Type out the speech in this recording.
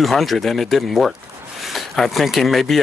200 and it didn't work. I'm thinking maybe